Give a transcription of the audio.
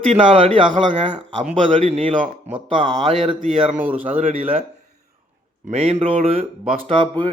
4 அடி அகலங்க, 50 அடி நீளம், மொத்தம் 1200 சதுரடியில் main road, bus stop.